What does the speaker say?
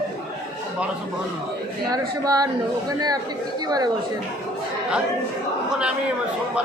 1252। 1252। ওখানে আপনি কী কী বারে বসেন? আর ওখানে আমি সোমবার।